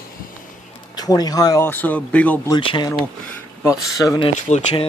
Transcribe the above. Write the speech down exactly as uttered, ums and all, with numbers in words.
twenty high also, big old blue channel, about seven inch blue channel.